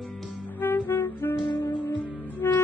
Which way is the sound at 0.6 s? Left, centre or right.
Left.